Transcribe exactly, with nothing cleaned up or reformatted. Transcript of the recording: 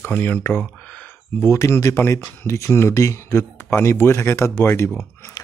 এখন যন্ত্ৰ বোৱতী নদীৰ পানীত, যিখিনি নদী য'ত পানী বৈ থাকে, তাত বোৱাই দিব।